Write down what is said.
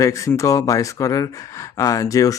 বেক্সিমকো বা স্কয়ারের যে।